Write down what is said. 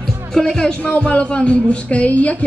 Kolega już ma umalowaną buźkę i jakie